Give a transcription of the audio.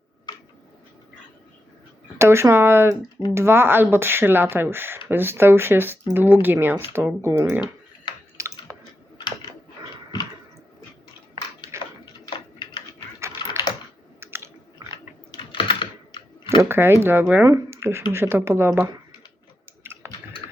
To już ma 2 albo 3 lata już, więc to już jest długie miasto ogólnie. Okej, dobra. Już mi się to podoba.